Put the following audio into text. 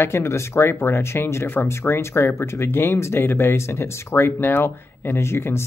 Back into the scraper, and I changed it from Screenscraper to the games database and hit scrape now. And as you can